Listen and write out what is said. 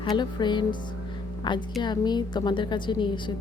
Hello friends, আজকে আমি তোমাদের কাছে নিয়ে এসেছি।